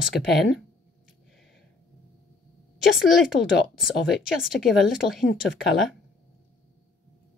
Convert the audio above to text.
Posca pen. Just little dots of it, just to give a little hint of colour.